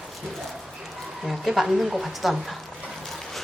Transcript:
네, 꽤 많이 넣은 것 같지도 않다.